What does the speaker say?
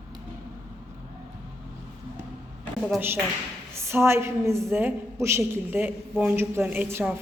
Arkadaşlar sağ ipimizde bu şekilde boncukların etrafı.